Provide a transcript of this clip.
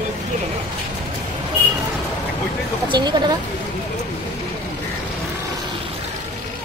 চিংড়ি কটা?